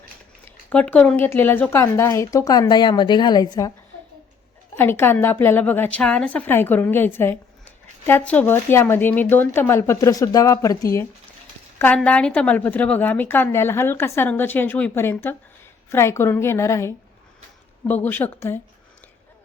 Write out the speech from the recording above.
Cut करून घेतलेला जो कांदा आहे तो कांदा यामध्ये घालायचा आणि कांदा आपल्याला बघा छान असा फ्राय करून घ्यायचा आहे. त्याचसोबत यामध्ये मी 2 तमालपत्रसुद्धा वापरतीये. कांदा आणि तमालपत्र बघा मी कांद्याला हलकासा रंग चेंज होईपर्यंत फ्राय करून घेणार आहे. बघू शकताय.